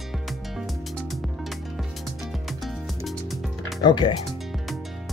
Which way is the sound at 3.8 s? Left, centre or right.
Centre.